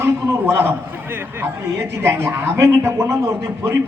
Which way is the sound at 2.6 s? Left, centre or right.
Right.